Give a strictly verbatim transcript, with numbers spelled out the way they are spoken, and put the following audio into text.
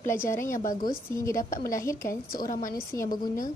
Pelajaran yang bagus sehingga dapat melahirkan seorang manusia yang berguna.